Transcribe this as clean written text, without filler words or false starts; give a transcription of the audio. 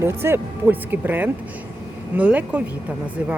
Це польський бренд Млековіта називається.